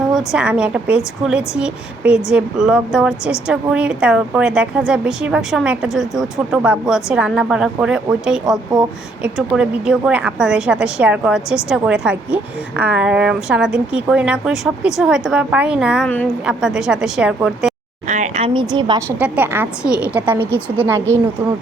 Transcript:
হচ্ছে আমি একটা পেজ খুলেছি, পেজে ব্লগ দেওয়ার চেষ্টা করি। তারপরে দেখা যায় বেশিরভাগ সময় একটা যেহেতু ছোটো বাবু আছে, রান্না বাড়া করে ওইটাই অল্প একটু করে ভিডিও করে আপনাদের সাথে শেয়ার করার চেষ্টা করে থাকি। আর সারাদিন কী করি না করি সব কিছু হয়তো বা পারি না আপনাদের সাথে শেয়ার করতে। আর আমি যে বাসাটাতে আছি এটাতে আমি কিছুদিন আগেই নতুন।